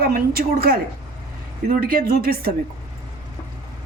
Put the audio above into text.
మంచిగా ఉడకాలి. ఇది ఉడికే చూపిస్తా మీకు.